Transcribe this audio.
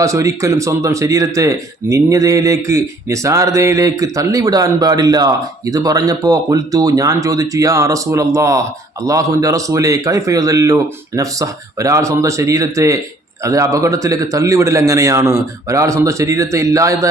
ഒരിക്കലും സ്വന്തം ശരീരത്തെ നിന്ദ്യതയിലേക്ക്, നിസാരതയിലേക്ക് തള്ളിവിടാൻ പാടില്ല. ഇത് പറഞ്ഞപ്പോൾ ഖുൽതു, ഞാൻ ചോദിച്ചു, യാ റസൂലല്ലാഹ്, അള്ളാഹുവിന്റെ റസൂലെ, കൈഫ യുദല്ലു നഫ്സഹ്, ഒരാൾ സ്വന്തം ശരീരത്തെ അത് അപകടത്തിലേക്ക് തള്ളിവിടൽ എങ്ങനെയാണ്? ഒരാൾ സ്വന്തം ശരീരത്തെ.